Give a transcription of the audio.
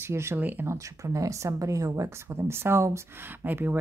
Usually an entrepreneur, somebody who works for themselves, maybe